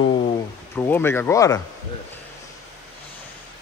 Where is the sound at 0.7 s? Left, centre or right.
Centre.